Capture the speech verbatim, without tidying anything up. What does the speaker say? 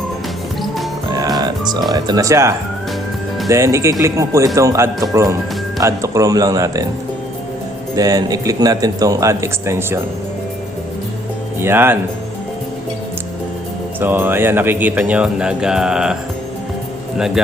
Ayan. So, ito na siya. Then, i-click mo po itong add to Chrome. Add to Chrome lang natin. Then, i-click natin itong add extension. Yan. So, ayan, nakikita nyo, nag, uh, nag